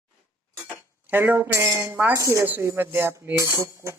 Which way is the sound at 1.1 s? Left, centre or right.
Right.